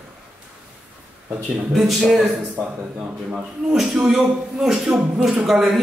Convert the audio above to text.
Dar cine de ce? A fost în spate, domnul primar? Nu știu, eu nu știu galerie.